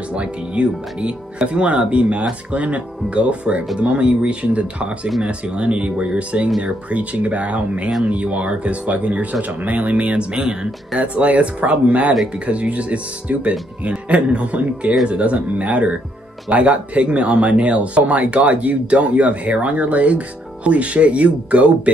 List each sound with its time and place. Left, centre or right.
0.1 s speech: right